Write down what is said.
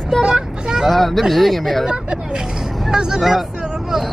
Det här, det blir inget mer. Jag är så ledsen.